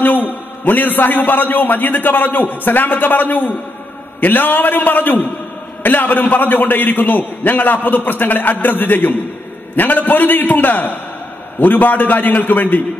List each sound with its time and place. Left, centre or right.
0.0 s a man's voice: left